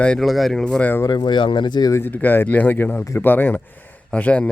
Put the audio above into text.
ആയിട്ടുള്ള കാര്യങ്ങൾ പറയാൻ പറയുമ്പോൾ അങ്ങനെ ചെയ്ത് വെച്ചിട്ട് കാര്യമില്ല എന്നൊക്കെയാണ് ആൾക്കാർ പറയണത്. പക്ഷേ എന്നെ